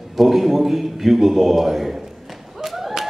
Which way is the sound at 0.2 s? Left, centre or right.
Centre.